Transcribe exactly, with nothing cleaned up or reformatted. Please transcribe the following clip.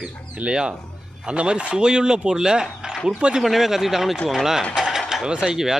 இல்லையா? அந்த மாதிரி சுவையுள்ள பொருளை உற்பத்தி பண்ணவே கற்றுக்கிட்டாங்கன்னு வச்சுக்கோங்களேன், விவசாயிக்கு வேலை.